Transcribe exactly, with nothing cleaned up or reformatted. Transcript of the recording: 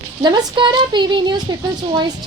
ನಮಸ್ಕಾರ, PV news people's voice.